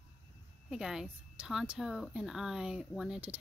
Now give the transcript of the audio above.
Hey guys, Tonto and I wanted to